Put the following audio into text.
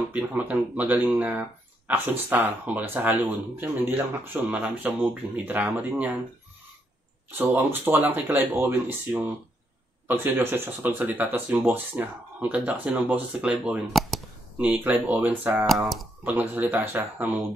Pinakamagaling na action star, kumbaga sa Hollywood. Siyempre, hindi lang action, marami siyang movie, may drama din yan. So, ang gusto ko lang kay Clive Owen is yung pagseryoso siya sa pagsalita, tapos yung boses niya. Ang ganda kasi ng boses ni Clive Owen sa pag nagsalita siya sa movie.